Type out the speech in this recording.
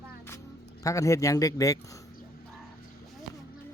พากันเฮ็ดหยังเด็กๆ